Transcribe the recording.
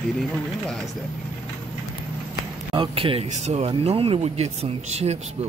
Didn't even realize that. Okay, so I normally would get some chips, but